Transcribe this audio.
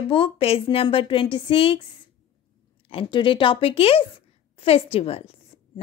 Book, page number 26. And today topic is festivals.